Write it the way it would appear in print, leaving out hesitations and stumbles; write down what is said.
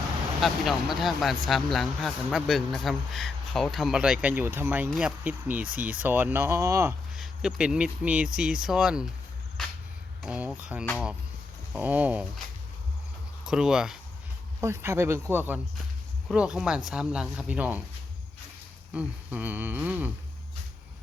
พาพี่น้องมาทางบ้านสามหลังพากันมาเบิ่งนะครับ เขาทำอะไรกันอยู่ทำไมเงียบมิดหมีสีซอนเนาะคือเป็นมิดมีสีซ่อน อ๋อข้างนอก โอ้ ครัว โอ้ยพาไปเบิ่งครัวก่อน ครัวของบ้านสามหลังครับพี่น้อง อือหือ